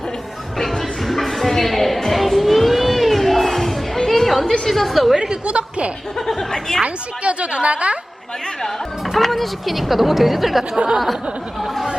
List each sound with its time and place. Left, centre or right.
1.0 s a sound: centre
4.7 s speech: centre
5.1 s a woman's voice: centre
5.5 s a woman's voice: right
9.1 s speech: centre